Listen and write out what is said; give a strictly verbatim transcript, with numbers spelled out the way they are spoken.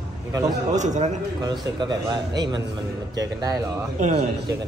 ก็ ความรู้สึกตอนนั้น ความรู้สึกก็แบบว่า เอ้ยมันมันมันเจอกันได้เหรอ เออ มันเจอกัน